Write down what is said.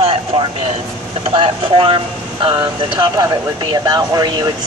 Platform is. The platform, the top of it would be about where you would